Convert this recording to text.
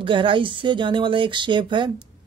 गहराई से जाने वाला एक शेप है।